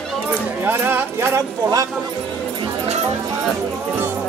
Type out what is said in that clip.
Y ahora un polaco.